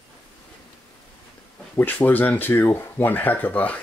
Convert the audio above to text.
which flows into one heck of a